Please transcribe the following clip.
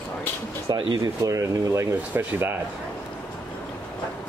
It's not easy to learn a new language, especially that.